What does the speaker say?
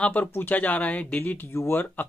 यहाँ पर पूछा जा रहा है डिलीट your.